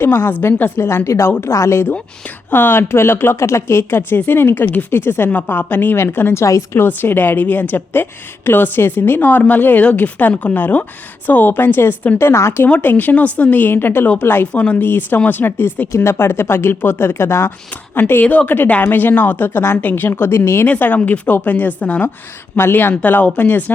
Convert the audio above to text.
మా హస్బెండ్కి అసలు ఎలాంటి డౌట్ రాలేదు. 12 o'clock అట్లా కేక్ కట్ చేసి నేను ఇంకా గిఫ్ట్ ఇచ్చేసాను మా పాపని. వెనక నుంచి ఐస్ క్లోజ్ చేయి డాడీవి అని చెప్తే క్లోజ్ చేసింది. నార్మల్గా ఏదో గిఫ్ట్ అనుకున్నారు. సో ఓపెన్ చేస్తుంటే నాకేమో టెన్షన్ వస్తుంది, ఏంటంటే లోపల ఐఫోన్ ఉంది, ఇష్టం వచ్చినట్టు తీస్తే కింద పడితే పగిలిపోతుంది కదా, అంటే ఏదో ఒకటి డ్యామేజ్ అన్నా అవుతుంది కదా అని టెన్షన్ కొద్దీ నేనే సగం గిఫ్ట్ ఓపెన్ చేస్తున్నాను. మళ్ళీ అంతలా ఓపెన్ చేసిన.